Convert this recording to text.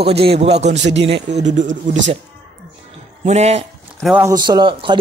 Ko jegee bu baax kon sa diine du set. Mu ne rawaahu solo.